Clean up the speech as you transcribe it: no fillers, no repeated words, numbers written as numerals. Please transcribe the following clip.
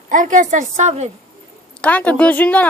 Arkadaşlar sabredin. Kanka gözünden.